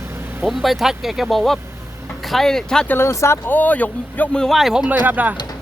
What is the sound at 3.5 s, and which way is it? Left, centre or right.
Speech, left.